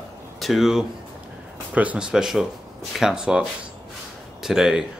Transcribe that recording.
Two Christmas special cam swaps today.